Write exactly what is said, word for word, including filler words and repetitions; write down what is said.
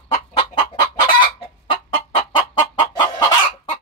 (no speech)